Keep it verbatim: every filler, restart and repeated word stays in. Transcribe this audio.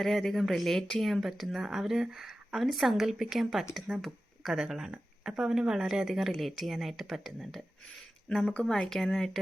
വളരെയധികം റിലേറ്റ് ചെയ്യാൻ പറ്റുന്ന, അവർ അവന് സങ്കല്പിക്കാൻ പറ്റുന്ന ബുക്ക് കഥകളാണ്. അപ്പോൾ അവന് വളരെയധികം റിലേറ്റ് ചെയ്യാനായിട്ട് പറ്റുന്നുണ്ട്. നമുക്കും വായിക്കാനായിട്ട്.